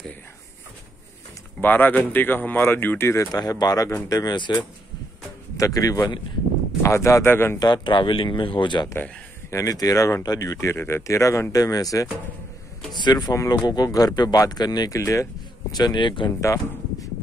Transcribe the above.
हैं। 12 घंटे का हमारा ड्यूटी रहता है। 12 घंटे में से तकरीबन आधा आधा घंटा ट्रैवलिंग में हो जाता है, यानी 13 घंटा ड्यूटी रहता है। 13 घंटे में से सिर्फ हम लोगों को घर पे बात करने के लिए चंद एक घंटा।